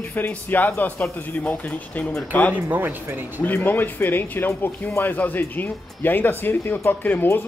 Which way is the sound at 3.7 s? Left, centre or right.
Left.